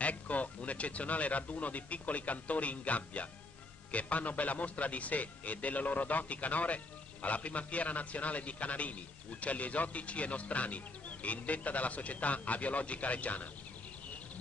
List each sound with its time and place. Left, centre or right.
0.0 s a man's voice: left